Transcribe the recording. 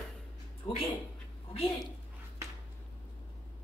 Go get it. Go get it.